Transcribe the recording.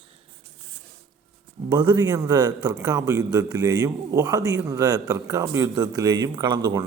பத்ர் என்ற தற்காப்பு யுத்தத்திலேயும் உஹது என்ற தற்காப்பு யுத்தத்திலேயும் கலந்து கொண்டார்.